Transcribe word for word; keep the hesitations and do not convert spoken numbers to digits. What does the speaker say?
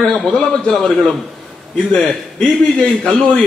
முதலமைச்சர் அவர்களும் இந்த டிபி ஜெயின் கல்லூரி.